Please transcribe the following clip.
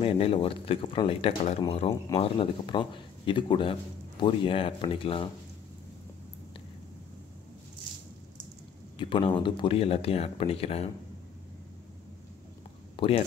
எண்ணெயில் வறுத்ததுக்கப்புறம் லைட்டாக கலர் மாறும். மாறினதுக்கப்புறம் இது கூட பொரியை ஆட் பண்ணிக்கலாம். இப்போ நான் வந்து பொரி எல்லாத்தையும் ஆட் பண்ணிக்கிறேன். பொரி ஆட்